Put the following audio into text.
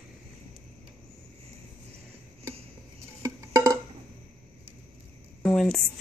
Once